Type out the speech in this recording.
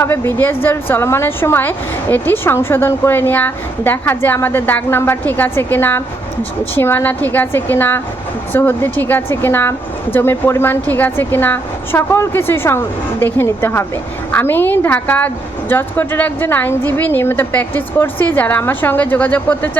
হবে বিডিএস জরিপ চলমানের সময় এটি সংশোধন করে নেওয়া, দেখা যে আমাদের দাগ নাম্বার ঠিক আছে কিনা, সীমানা ঠিক আছে কিনা, চৌহদ্দি ঠিক আছে কিনা, জমির পরিমাণ ঠিক আছে কিনা, সকল কিছুই দেখে নিতে হবে। আমি ঢাকা জজ কোর্টের একজন আইনজীবী, নিয়মিত প্র্যাকটিস করছি। যারা আমার সঙ্গে যোগাযোগ করতে চান।